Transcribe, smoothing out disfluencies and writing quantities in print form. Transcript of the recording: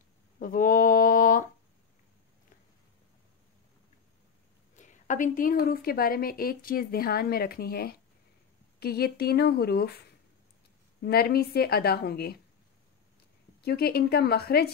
ज़ो। अब इन तीन हुरूफ के बारे में एक चीज़ ध्यान में रखनी है कि ये तीनों हुरूफ नरमी से अदा होंगे, क्योंकि इनका मखरज।